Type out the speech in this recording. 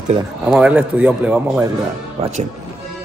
Vamos a ver el estudión, plebe, vamos a verla, guachen.